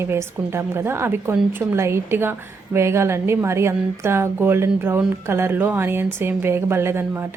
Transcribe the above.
వేసుకుంటాం కదా, అవి కొంచెం లైట్గా వేగాలండి. మరి అంత గోల్డెన్ బ్రౌన్ కలర్లో ఆనియన్స్ ఏం వేగబడలేదన్నమాట.